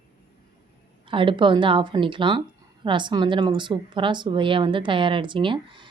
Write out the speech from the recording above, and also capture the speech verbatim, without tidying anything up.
அடுப்பை வந்து ஆஃப் பண்ணிக்கலாம். ரசம் வந்து நமக்கு சூப்பராக சுவையாக வந்து தயாராகிடுச்சிங்க.